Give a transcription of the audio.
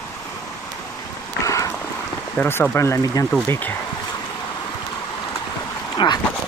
Pero sobrang lamig ng tubig. Ah.